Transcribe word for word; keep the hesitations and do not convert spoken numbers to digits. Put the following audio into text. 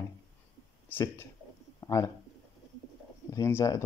ستة على ثلاثين زائد.